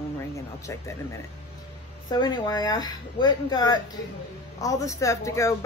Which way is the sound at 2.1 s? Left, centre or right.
Centre.